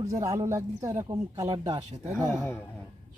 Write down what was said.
সূর্যের আলো লাগলে তো এরকম কালারটা আসে, তাই না? হ্যাঁ হ্যাঁ।